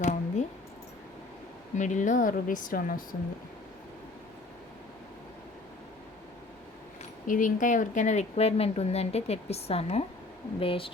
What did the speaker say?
ఉంది. మిడిల్లో ruby stone వస్తుంది. ఇది ఇంకా ఎవరికైనా రిక్వైర్మెంట్ ఉందంటే తెప్పిస్తాను. బేస్ట్.